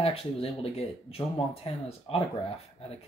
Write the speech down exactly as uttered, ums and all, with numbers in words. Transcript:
I actually was able to get Joe Montana's autograph at a